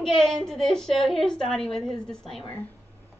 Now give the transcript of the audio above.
Get into this show. Here's Donnie with his disclaimer.